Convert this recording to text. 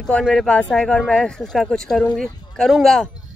कौन मेरे पास आएगा और मैं उसका कुछ करूँगा।